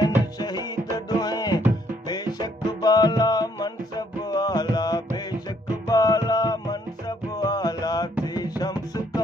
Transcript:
شہید ݙوہیں۔ بے شک بالا منصب اعلیٰ، بے شک بالا منصب اعلیٰ، تھئے شمس۔